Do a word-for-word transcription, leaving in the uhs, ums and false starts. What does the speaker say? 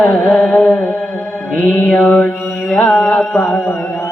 नियोनी व्यापारा.